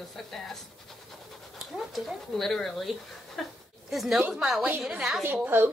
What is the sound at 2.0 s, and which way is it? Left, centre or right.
A woman's voice, centre.